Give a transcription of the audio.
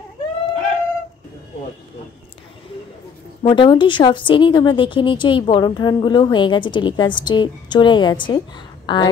মোটামুটি সব সিনই তোমরা দেখে নিচ্ছ। এই বরণ ঠরণগুলো হয়ে গেছে, টেলিকাস্টে চলে গেছে। আর